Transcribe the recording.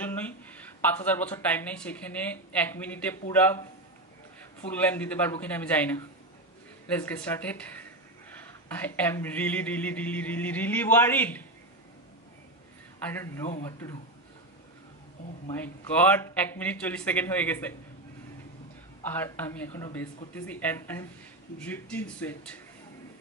জন্যই 5000 বছর টাইম নেই, সেখানে 1 মিনিটে পুরা ফুল গ্ল্যাম দিতে পারবো কিনা আমি জানি না। Let's get started. I am really, really, really, really, really worried. I don't know what to do. Oh my God, 1 minute 40 second হয়ে গেছে আর আমি এখনো বেস করতেছি and I am dripping sweat.